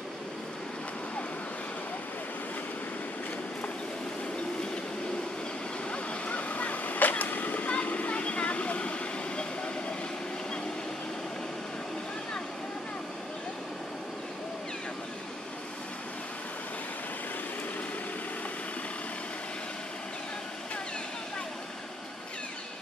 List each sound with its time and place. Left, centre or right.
5.9 s arrow: left